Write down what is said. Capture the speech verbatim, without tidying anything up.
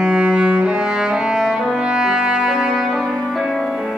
(no speech)